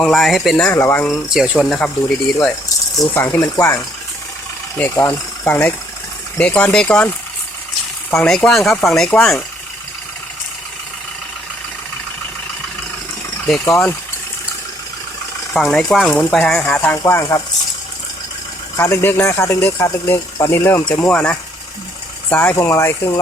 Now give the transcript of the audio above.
องลายให้เป็นนะ ระวังเฉี่ยวชนนะครับ ดูดีๆด้วย ดูฝั่งที่มันกว้าง เบรกก่อน ฝั่งไหน เบรกก่อน เบรกก่อน ฝั่งไหนกว้างครับ ฝั่งไหนกว้าง เบรกก่อน ฝั่งไหนกว้างหมุนไปหาทางกว้างครับ คลัตช์ลึกๆนะคลัตช์ลึกๆคลัตช์ลึกๆ ตอนนี้เริ่มจะมั่วนะ ซ้ายพวงมาลัยครึ่ง